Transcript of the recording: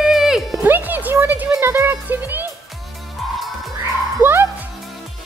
Blinky, do you want to do another activity? What?